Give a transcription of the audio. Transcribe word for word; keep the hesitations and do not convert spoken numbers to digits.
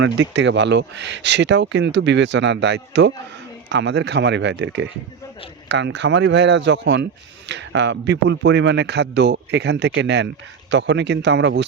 দিক থেকে ভালো, সেটাও কিন্তু বিবেচনার দায়িত্ব আমাদের খামারি ভাইদেরকে। কারণ খামারি ভাইরা যখন বিপুল পরিমাণে খাদ্য এখান থেকে নেন, তখনই কিন্তু আমরা বুঝতে।